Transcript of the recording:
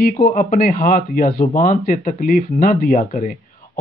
को अपने हाथ या ज़ुबान से तकलीफ़ न दिया करें।